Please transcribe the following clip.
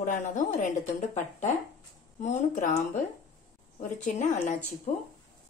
சூடானதும் 2 துண்டு பட்டை, 3 கிராம்பு, ஒரு சின்ன அன்னாச்சி பூ.